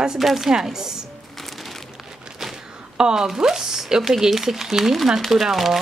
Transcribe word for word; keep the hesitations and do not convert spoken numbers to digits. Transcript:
Quase dez reais. Ovos, eu peguei esse aqui, Natura.